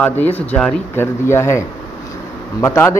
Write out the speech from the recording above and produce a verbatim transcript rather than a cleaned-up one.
आदेश जारी कर दिया है। बता दें।